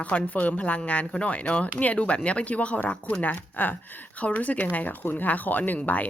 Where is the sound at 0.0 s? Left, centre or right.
Left.